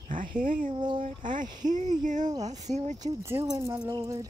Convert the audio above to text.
I hear you, Lord. I hear you. I see what you're doing, my Lord.